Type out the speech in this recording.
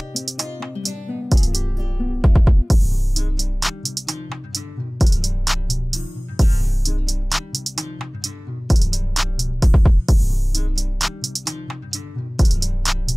(no speech)